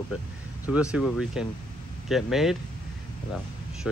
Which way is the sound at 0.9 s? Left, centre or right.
Centre.